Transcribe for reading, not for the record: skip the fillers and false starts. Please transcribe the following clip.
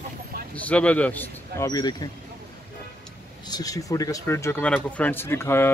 ज़बरदस्त। आप ये देखें 60-40 का स्प्लिट जो कि मैंने आपको फ्रंट से दिखाया।